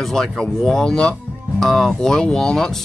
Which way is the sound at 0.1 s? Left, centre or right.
Centre.